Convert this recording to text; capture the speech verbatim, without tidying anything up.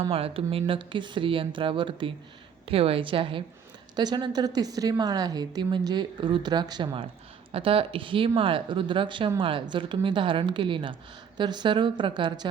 माळ तुम्ही नक्कीच श्रीयंत्रावरती ठेवायची आहे. त्याच्यानंतर तिसरी माळ आहे ती म्हणजे रुद्राक्ष माळ. आता ही माळ, रुद्राक्ष माळ जर तुम्ही धारण केली ना तर सर्व प्रकारच्या.